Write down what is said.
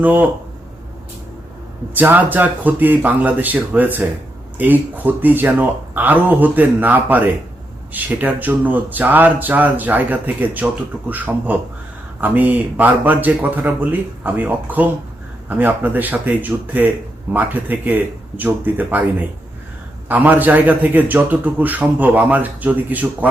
যা যা ক্ষতি এই বাংলাদেশের হয়েছে, এই ক্ষতি যেন আরও হতে না পারে, সেটার জন্য যার যার জায়গা থেকে যতটুকু সম্ভব, আমি বারবার যে কথাটা বলি, আমি অক্ষম, আমি আপনাদের সাথে এই যুদ্ধে মাঠে থেকে যোগ দিতে পারি নাই। আমার জায়গা থেকে যতটুকু সম্ভব, আমার যদি কিছু